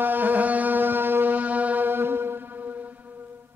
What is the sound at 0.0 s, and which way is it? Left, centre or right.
Music, right.